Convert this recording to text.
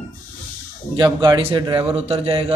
जब गाड़ी से ड्राइवर उतर जाएगा।